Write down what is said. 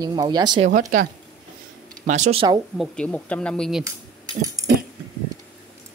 Những mẫu giá sale hết ca. Mã số 6 1.150.000.